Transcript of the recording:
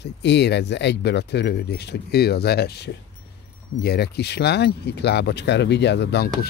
Hogy érezze egyből a törődést, hogy ő az első. Gyere, kislány, itt lábacskára vigyázz a dankós.